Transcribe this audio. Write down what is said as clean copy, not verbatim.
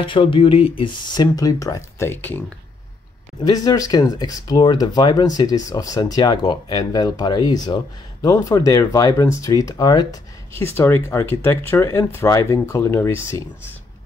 Natural beauty is simply breathtaking. Visitors can explore the vibrant cities of Santiago and Valparaiso, known for their vibrant street art, historic architecture, and thriving culinary scenes.